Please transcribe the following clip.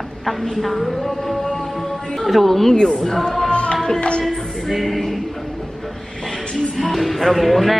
답니다. 저거 너무 귀여워, 진짜. 그치? 여러분, 오늘.